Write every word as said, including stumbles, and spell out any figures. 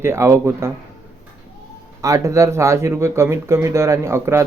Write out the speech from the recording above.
आवक होता. आठ हजार सहाशे रुपये कमीत कमी दर आणि अकरा.